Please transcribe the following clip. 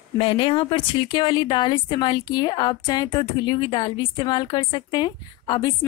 मैंने यहाँ पर छिलके वाली दाल इस्तेमाल की है, आप चाहें तो धुली हुई दाल भी इस्तेमाल कर सकते हैं। अब इसमें